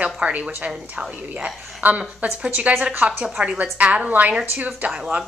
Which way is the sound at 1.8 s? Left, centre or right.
Right.